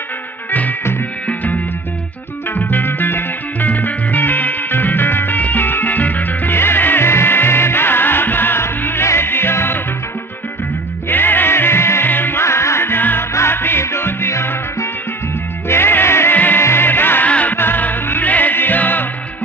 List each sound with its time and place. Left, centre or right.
0.5 s music: left
11.1 s music: left
17.3 s music: left